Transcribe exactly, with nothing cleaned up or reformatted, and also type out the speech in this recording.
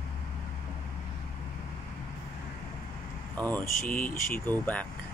Oh, she she go back.